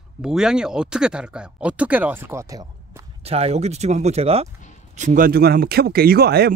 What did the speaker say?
모양이 어떻게 다를까요? 어떻게 나왔을 것 같아요? 자, 여기도 지금 한번 제가 중간중간 한번 캐볼게요. 이거 아예.